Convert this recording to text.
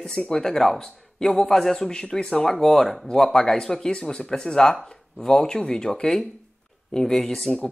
150 graus. E eu vou fazer a substituição agora. Vou apagar isso aqui, se você precisar, volte o vídeo, ok? Em vez de 5